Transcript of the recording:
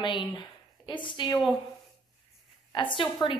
Mean, that's still pretty